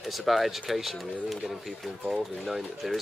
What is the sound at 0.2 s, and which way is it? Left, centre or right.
Speech, centre.